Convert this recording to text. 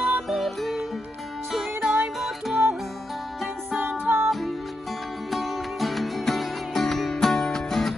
တွေချွေနိုင်ဖို့အတွက်ပြင်ဆင်ထားပြီ။